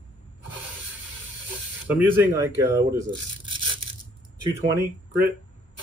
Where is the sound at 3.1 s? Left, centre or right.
Centre.